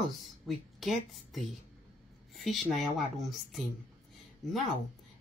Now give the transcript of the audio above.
Wi gɛt di fish na ya we a dɔn stim. Naw,